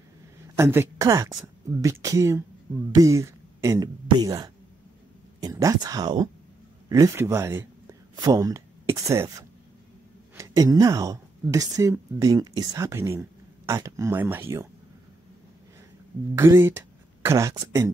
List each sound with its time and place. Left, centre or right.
0.6 s a woman's voice: centre
16.3 s speech: centre